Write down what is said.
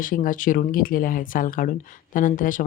शेंगा चिरून घेतलेल्या आहेत साल काढून. त्यानंतर याच्या.